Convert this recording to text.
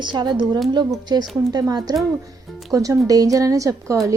చాలా దూరంలో బుక్ చేసుకుంటే మాత్రం కొంచెం డేంజర్ అనే చెప్పుకోవాలి.